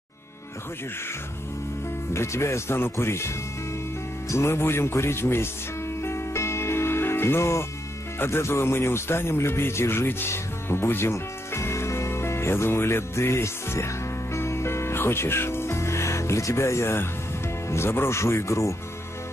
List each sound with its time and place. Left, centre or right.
2.1 s speech: left
6.0 s music: left
8.2 s speech: left